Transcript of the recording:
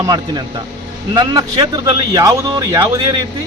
ಮಾಡ್ತೀನಿ ಅಂತ. ನನ್ನ ಕ್ಷೇತ್ರದಲ್ಲಿ ಯಾವುದೇ ರೀತಿ.